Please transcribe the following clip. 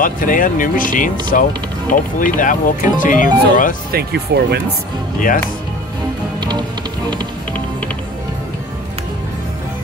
Luck today on new machines, so hopefully that will continue for us. Thank you, 4 Winds. Yes.